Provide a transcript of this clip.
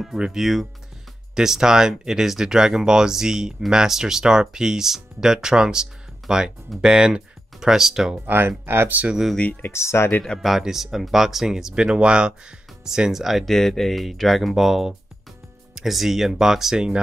Review. This time it is the Dragon Ball Z Master Star piece, the Trunks by Banpresto. I'm absolutely excited about this unboxing. It's been a while since I did a Dragon Ball Z unboxing.